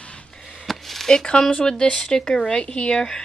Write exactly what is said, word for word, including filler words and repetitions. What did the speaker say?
It comes with this sticker right here.